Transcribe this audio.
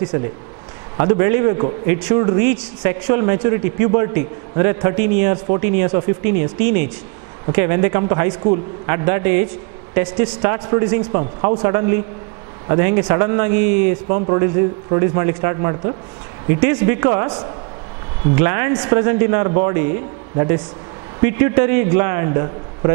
ಟೆಸ್ಟಿಸಲ್ಲಿ ಅದು ಬೆಳಿಬೇಕು. It should reach sexual maturity, puberty, ಅಂದರೆ 13 years, 14 years, 15 years, teenage. Okay, when they come to high school, at that age testis starts producing sperm. How suddenly? ಅದು ಹೆಂಗೆ ಸಡನ್ನಾಗಿ sperm produce ಮಾಡ್ಲಿಕ್ಕೆ start ಮಾಡ್ತು? It is because glands present in our body, that is pituitary gland.